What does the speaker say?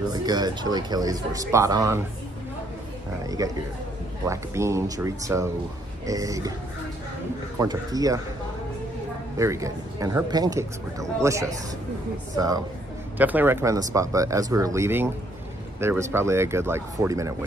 Really good. Chilaquiles were spot on. You got your black bean, chorizo, egg, corn tortilla. Very good. And her pancakes were delicious. So definitely recommend the spot. But as we were leaving, there was probably a good like 40-minute wait.